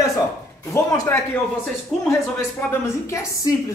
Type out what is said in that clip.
Olha só, eu vou mostrar aqui a vocês como resolver esse problemazinho que é simples.